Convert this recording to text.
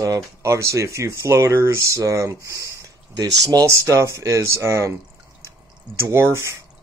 Obviously a few floaters. The small stuff is dwarf.